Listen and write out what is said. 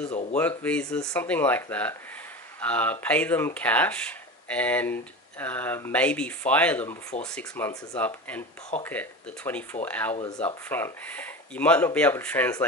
Or work visas, something like that. Pay them cash and maybe fire them before 6 months is up and pocket the 24 hours up front. You might not be able to translate.